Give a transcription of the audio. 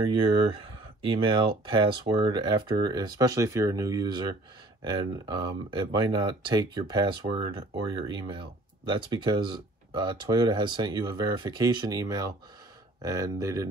Your email, password after, especially if you're a new user, and it might not take your password or your email. That's because Toyota has sent you a verification email and they didn't.